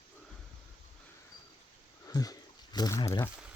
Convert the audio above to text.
เฮ้ยเดินหายไปแล้ว